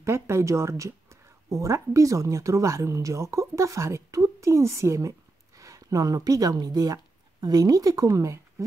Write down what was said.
Peppa e George. Ora bisogna trovare un gioco da fare tutti insieme. Nonno Pig ha un'idea. Venite con me.